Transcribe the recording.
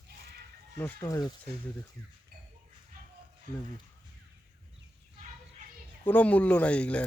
নষ্ট হয়ে যাচ্ছে। এই যে দেখুন লেবু, কোনো মূল্য নাই এগুলা।